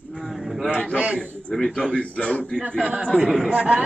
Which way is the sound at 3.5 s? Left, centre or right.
Right.